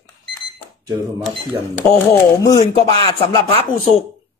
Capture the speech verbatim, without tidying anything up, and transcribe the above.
เจอธรรมะเพียน โอ้โหหมื่นกว่าบาทสำหรับพระปู่สุข